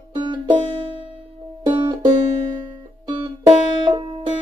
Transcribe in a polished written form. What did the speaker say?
(no speech)